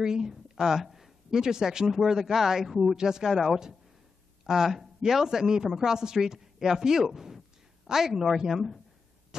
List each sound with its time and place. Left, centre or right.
0.0 s a woman's voice: centre
9.3 s hum: centre